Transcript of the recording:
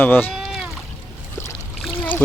আবার।